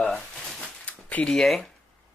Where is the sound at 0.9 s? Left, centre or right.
Left.